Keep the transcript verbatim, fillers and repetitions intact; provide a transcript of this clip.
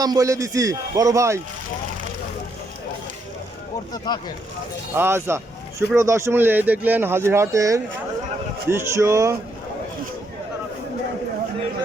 দাম বলে দিছি বড় ভাই। করতে থাকে। আচ্ছা, সুপ্রিয় দর্শক মণ্ডলী, এই দেখলেন হাজিরহাটের দৃশ্য।